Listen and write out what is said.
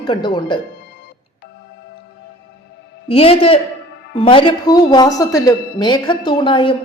കണ്ടുകൊണ്ട് ഏത് മരുഭൂവാസത്തിലും മേഘത്തൂണായും.